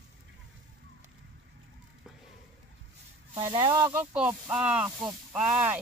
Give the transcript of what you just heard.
ไปแล้วก็กบ กบไป